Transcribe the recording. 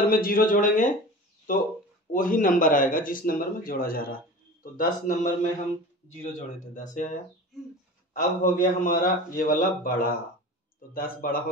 में 0 जोड़ेंगे तो वही नंबर आएगा जिस नंबर में जोड़ा जा रहा है। तो 10 नंबर में हम 0 जोड़े तो 10 ही आया। अब हो गया हमारा ये वाला बड़ा, तो 10 बड़ा हो।